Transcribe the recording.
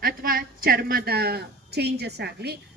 ಅಥವಾ ಚರ್ಮದ ಚೇಂಜಸ್ ಆಗ್ಲಿ.